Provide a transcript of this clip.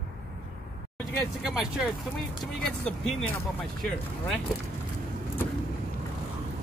You guys check out my shirt. Tell me you guys' opinion about my shirt, alright?